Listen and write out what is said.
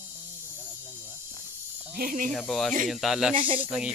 Binabawasan yung talas ng.